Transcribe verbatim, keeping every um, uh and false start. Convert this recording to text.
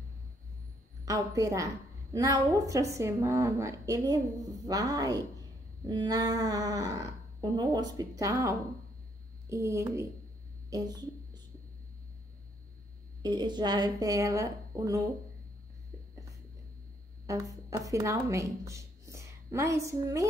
A operar. Na outra semana, ele vai na, no hospital e ele, ele já revela no a, a finalmente. Mas mesmo